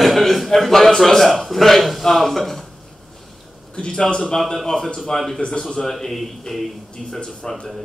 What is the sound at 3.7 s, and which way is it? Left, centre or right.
Speech, left.